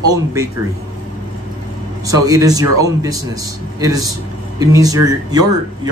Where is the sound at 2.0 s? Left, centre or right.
Centre.